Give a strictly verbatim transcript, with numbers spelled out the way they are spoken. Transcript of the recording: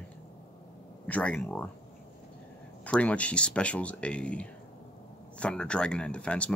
Dragonroar. Pretty much he specials a Thunder Dragon in defense mode.